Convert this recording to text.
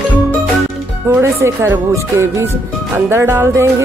थोड़े से खरबूज के बीज अंदर डाल देंगे।